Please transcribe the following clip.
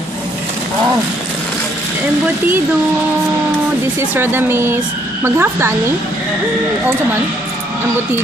Embutido. This is Radames. Mag-half ta ni? Oh, man. Embutido.